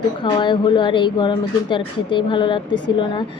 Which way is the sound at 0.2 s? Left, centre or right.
Centre.